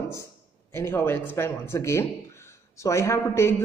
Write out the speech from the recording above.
Anyhow, I'll explain once again. So I have to take